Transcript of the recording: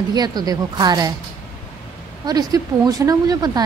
दिया तो देखो खा रहा है। और इसकी पूंछ ना मुझे पता।